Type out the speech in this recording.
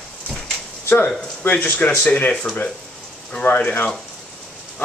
So, we're just going to sit in here for a bit and ride it out.